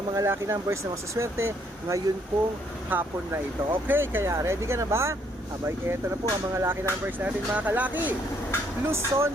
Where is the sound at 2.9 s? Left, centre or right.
Right.